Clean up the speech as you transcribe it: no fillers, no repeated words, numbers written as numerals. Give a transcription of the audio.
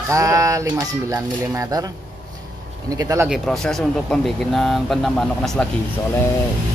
59 mm. Ini kita lagi proses untuk pembikinan penambahan noknas lagi, soalnya.